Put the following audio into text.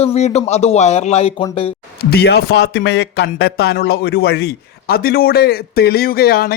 വീണ്ടും അത് വൈറലായിക്കൊണ്ട് ദിയ ഫാത്തിമയെ കണ്ടെത്താനുള്ള ഒരു വഴി അതിലൂടെ തെളിയുകയാണ്.